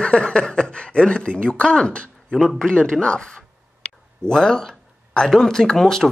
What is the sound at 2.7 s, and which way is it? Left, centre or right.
Speech, centre.